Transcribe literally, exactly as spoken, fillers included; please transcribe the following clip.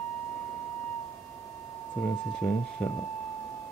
这边是拣选了。